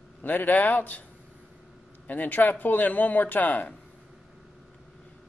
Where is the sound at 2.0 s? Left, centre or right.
Left.